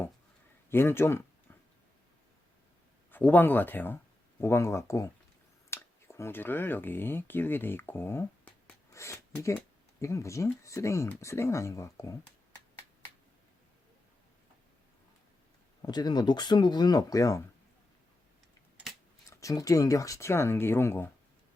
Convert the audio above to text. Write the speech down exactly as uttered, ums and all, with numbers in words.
얘는 좀 오버한 것 같아요. 오버한 것 같고, 고무줄을 여기 끼우게 돼 있고, 이게 이건 뭐지? 스댕, 스댕은 아닌 것 같고, 어쨌든 뭐 녹슨 부분은 없고요. 중국제인 게 확실히 티가 나는 게 이런 거.